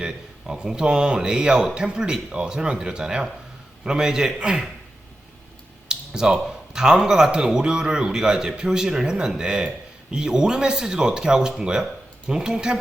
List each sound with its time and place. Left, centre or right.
0.0 s speech: centre
5.9 s speech: centre